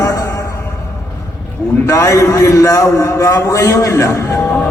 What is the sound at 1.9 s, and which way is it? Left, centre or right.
A man's voice, left.